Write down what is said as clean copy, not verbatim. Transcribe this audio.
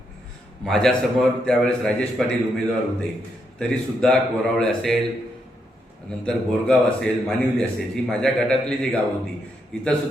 माझ्यासमोर त्यावेळेस राजेश पाटील उमेदवार होते, तरीसुद्धा कोरावळे असेल, नंतर बोरगाव असेल, मानिवली असेल, ही माझ्या गटातली जी गावं होती इथं.